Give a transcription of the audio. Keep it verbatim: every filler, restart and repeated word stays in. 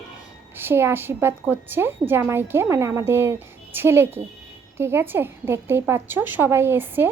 সে আশীর্বাদ করছে জামাইকে, মানে আমাদের ছেলেকে, ঠিক আছে? দেখতেই পাচ্ছ সবাই এসছে।